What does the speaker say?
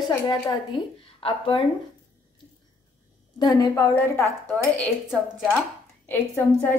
सगळ्यात आधी आपण धने पावडर टाकतोय 1 चमचा, 1 चमचा.